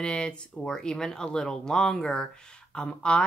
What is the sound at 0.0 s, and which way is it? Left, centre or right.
Speech, centre.